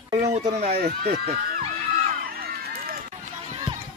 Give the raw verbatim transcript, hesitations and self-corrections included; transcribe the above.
মতন নাই।